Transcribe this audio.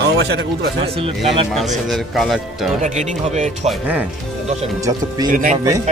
আমার বাসায় একটা কবুতর আছে, এই মার্সেলের কালারটা, ওটা গ্রেডিং হবে 6। হ্যাঁ, 10 যত পিঙ্ক হবে।